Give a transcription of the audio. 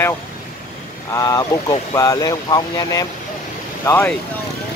Bưu cục Lê Hồng Phong nha anh em. Rồi.